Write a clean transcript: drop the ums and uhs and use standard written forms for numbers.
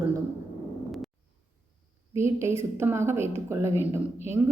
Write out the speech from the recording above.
வேண்டும். வீட்டை சுத்தமாக வைத்துக்கொள்ள வேண்டும். எங்கு.